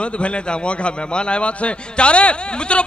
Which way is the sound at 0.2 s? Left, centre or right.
Left.